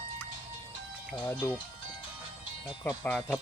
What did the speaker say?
ปลาดุก แล้วก็ปลาทับ